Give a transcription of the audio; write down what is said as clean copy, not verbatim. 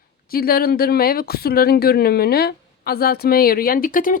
Cildi arındırmaya ve kusurların görünümünü azaltmaya yarıyor. Yani dikkatimi